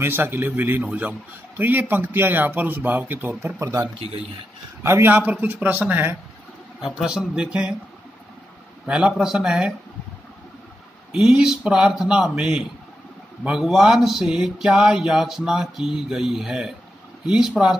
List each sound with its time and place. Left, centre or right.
0.0 s speech: right
4.8 s speech: right
5.1 s speech: centre
7.0 s speech: centre
8.8 s speech: centre
11.1 s speech: centre